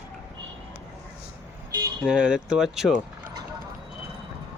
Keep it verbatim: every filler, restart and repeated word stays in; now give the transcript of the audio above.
দেখতে পাচ্ছ?